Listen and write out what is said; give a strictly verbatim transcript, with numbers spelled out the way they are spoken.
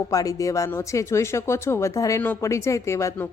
પાડી દેવાનો છે. જોઈ શકો છો, વધારે ન પડી જાય તે વાતનું.